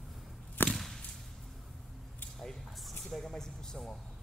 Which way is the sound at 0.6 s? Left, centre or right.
Left.